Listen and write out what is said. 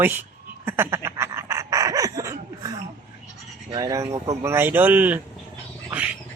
Yan ang ukog mga idol.